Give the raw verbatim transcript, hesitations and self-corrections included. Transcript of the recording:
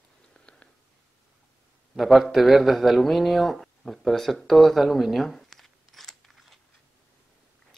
La parte verde es de aluminio, al parecer todo es de aluminio.